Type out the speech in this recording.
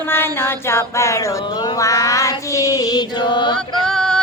મનો ચોપડો તું વાંચી જો.